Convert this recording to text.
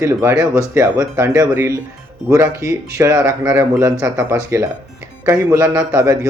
वाड्या वस्त्या व तांड्यावरील गुराखी शेळ्या राखणाऱ्या मुलांचा तपास केला. काही मुलांना ताब्यात घेऊन.